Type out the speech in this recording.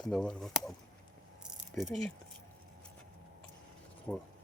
Ne var bak abi. Bir için. O.